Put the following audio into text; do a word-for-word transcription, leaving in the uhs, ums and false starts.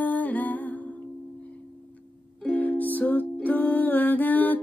らそっとあな